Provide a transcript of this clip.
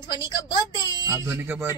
ध्वनि का बर्थडे। ध्वनि का।